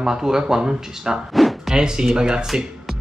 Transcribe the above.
Armatura qua non ci sta. Eh sì, ragazzi.